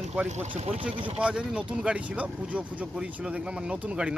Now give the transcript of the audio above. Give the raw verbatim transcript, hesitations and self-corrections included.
Inquiry করছে, পরিচয় কিছু পাওয়া যায়নি। নতুন গাড়ি ছিল, পুজো ফুজো করিয়েছিল দেখলাম, আর নতুন গাড়ি।